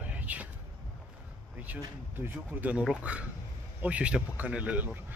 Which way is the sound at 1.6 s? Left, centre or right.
Right.